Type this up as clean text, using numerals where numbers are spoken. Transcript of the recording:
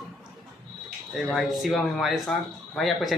ये भाई शिवम हमारे साथ। भाई आपका।